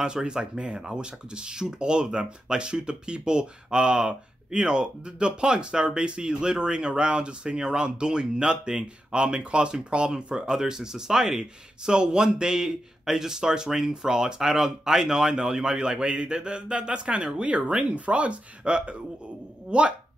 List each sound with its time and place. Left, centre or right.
0.0 s speech: right
10.5 s speech: centre; by 19.9 s right